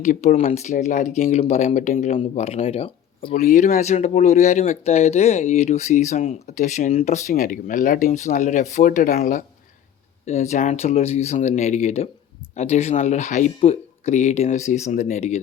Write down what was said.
എനിക്കിപ്പോഴും മനസ്സിലായിട്ടില്ല. ആർക്കെങ്കിലും പറയാൻ പറ്റുമെങ്കിലും ഒന്ന് പറഞ്ഞു തരാം. അപ്പോൾ ഈ ഒരു മാച്ച് കണ്ടപ്പോൾ ഒരു കാര്യം വ്യക്തമായത്, ഈ ഒരു സീസൺ അത്യാവശ്യം ഇൻട്രസ്റ്റിംഗ് ആയിരിക്കും. എല്ലാ ടീംസും നല്ലൊരു എഫേർട്ട് ഇടാനുള്ള ചാൻസ് ഉള്ളൊരു സീസൺ തന്നെയായിരിക്കും ഇത്. അത്യാവശ്യം നല്ലൊരു ഹൈപ്പ് ക്രിയേറ്റ് ചെയ്യുന്ന സീസൺ തന്നെയായിരിക്കും ഇത്.